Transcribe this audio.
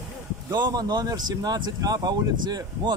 Дома номер 17А по улице Мод.